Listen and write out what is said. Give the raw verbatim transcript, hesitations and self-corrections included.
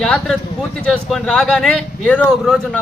యాత్ర పూర్తి చేసుకొని రాగానే ఏదో ఒక రోజు.